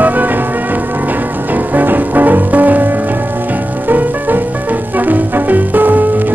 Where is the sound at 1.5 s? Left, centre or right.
Right.